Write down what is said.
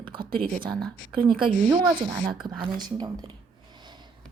것들이 되잖아. 그러니까 유용하진 않아, 그 많은 신경들이.